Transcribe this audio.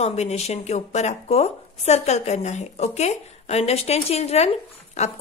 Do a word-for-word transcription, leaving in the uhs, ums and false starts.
Combination के ऊपर आपको सर्कल करना है। Okay, understand children? आपको।